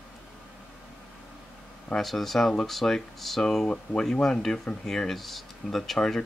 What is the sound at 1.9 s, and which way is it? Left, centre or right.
Speech, centre.